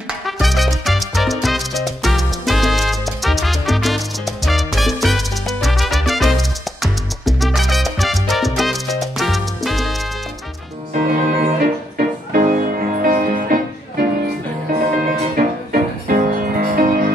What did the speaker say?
(no speech)